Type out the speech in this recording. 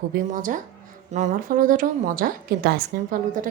খুবই মজা। নর্মাল ফালুদাটাও মজা, কিন্তু আইসক্রিম ফালুদাটা।